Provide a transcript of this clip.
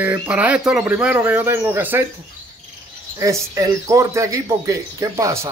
Para esto lo primero que yo tengo que hacer es el corte aquí, porque ¿qué pasa?